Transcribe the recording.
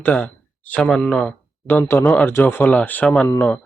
সামান্য, দন্তন আর জফলা সামান্য।